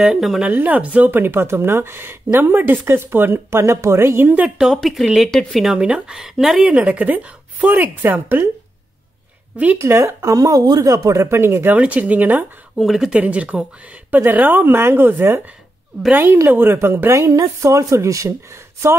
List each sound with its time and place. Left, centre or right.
0.0 s speech: centre
0.4 s speech: right
4.7 s speech: centre
6.6 s speech: centre
9.8 s speech: right
12.7 s speech: centre
13.1 s speech: centre
17.2 s speech: right